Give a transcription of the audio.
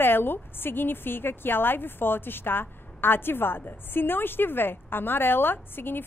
Significa que a Live Photo está ativada. Se não estiver amarela, significa